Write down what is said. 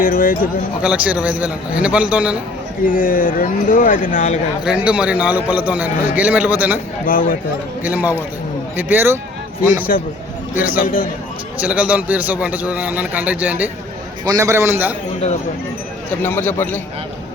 25 చెప్పాను. 1,25,000 అంట. ఎన్ని పళ్ళతో ఉన్నాను? ఇది రెండు, అది నాలుగు. రెండు మరి నాలుగు పళ్ళతో ఉన్నాను. గెలిం ఎట్లా పోతాయినా? బాగుపోతాయి. గెలిం బాగుపోతాయి. మీ పేరు? Phone number? Peer soap. చిలకలతో peer soap అంటే చూడండి, నన్ను కాంటాక్ట్ చేయండి. ఫోన్ నెంబర్ ఏమైనా ఉందా? ఉంటుంది. చెప్పు, నెంబర్ చెప్పట్లే.